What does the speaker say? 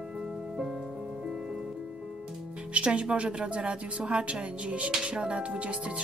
Szczęść Boże, drodzy radiosłuchacze, dziś środa, 23.